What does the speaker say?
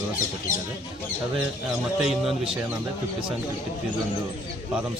ಭರವಸೆ ಕೊಟ್ಟಿದ್ದಾರೆ. ಅದೇ ಮತ್ತು ಇನ್ನೊಂದು ವಿಷಯ ಏನಂದರೆ, 57 53ದೊಂದು ಫಾರಮ್.